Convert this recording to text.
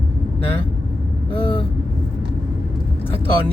นะ เออ ถ้าตอน